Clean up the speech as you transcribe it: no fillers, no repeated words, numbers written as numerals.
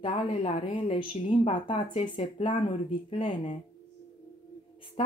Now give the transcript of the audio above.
Tale la rele și limba ta țese planuri viclene.